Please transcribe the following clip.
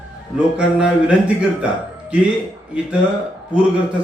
लोकांना विनंती करतात की इथं पूरग्रस्त.